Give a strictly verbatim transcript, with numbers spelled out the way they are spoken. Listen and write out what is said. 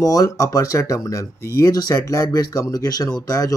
Small aperture terminal. ये जो satellite based communication होता है जो।